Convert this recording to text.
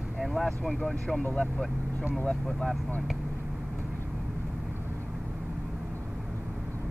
And last one, go ahead and show them the left foot. Show them the left foot, last one.